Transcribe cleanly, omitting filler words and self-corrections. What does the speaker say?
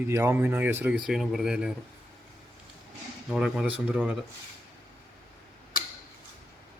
ಇದು ಯಾವ ಮೀನು ಹೆಸರು ಗಿಸ್ರು ಏನೂ ಬರದೇ ಇಲ್ಲ ಇವರು. ನೋಡೋಕೆ ಮಾತ್ರ ಸುಂದರವಾಗದ.